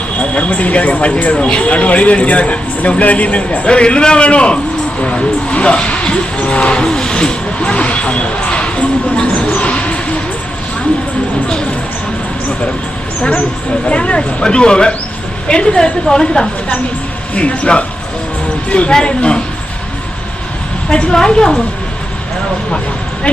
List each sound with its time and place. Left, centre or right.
0.2 s a man's voice: left
6.8 s speech: centre
9.6 s vehicle: left
13.8 s a man's voice: left
17.3 s speech: left
18.9 s a man's voice: left
20.9 s a man's voice: left